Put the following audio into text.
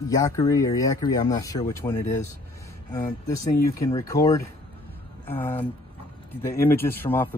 Yakry or Yakry, I'm not sure which one it is. This thing you can record the images from off the